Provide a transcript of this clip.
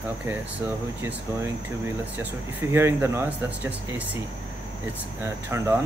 Okay, so which is going to be, let's just, if you're hearing the noise, that's just AC, it's turned on.